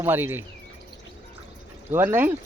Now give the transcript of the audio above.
મારી રહી. જોવા નહીં.